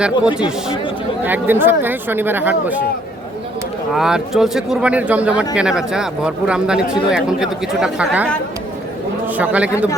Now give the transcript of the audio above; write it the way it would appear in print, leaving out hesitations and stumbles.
2025 একদিন সপ্তাহে শনিবারে হাট বসে। আর চলছে কুরবানির জমজমাট কেনা বেচা, ভরপুর আমদানি ছিল, এখন কিন্তু কিছুটা ফাঁকা। সকালে কিন্তু।